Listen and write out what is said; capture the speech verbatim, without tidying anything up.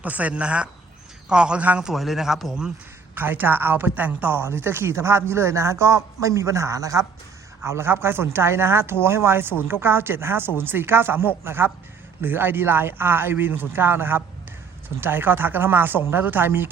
เปอร์เซ็นต์นะฮะ ก็ค่อนข้างสวยเลยนะครับผม ใครจะเอาไปแต่งต่อหรือจะขี่สภาพนี้เลยนะฮะก็ไม่มีปัญหานะครับ เอาละครับ ใครสนใจนะฮะ โทรให้ไว ศูนย์ เก้า เก้า เจ็ด ห้า ศูนย์ สี่ เก้า สาม หก นะครับ หรือ ไอ ดี Line RIV หนึ่งศูนย์เก้า นะครับ สนใจก็ทักกันเข้ามาส่งได้ทั่วไทยมี